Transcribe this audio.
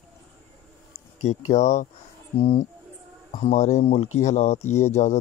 कि क्या हमारे मुल्की हालात ये इजाज़त।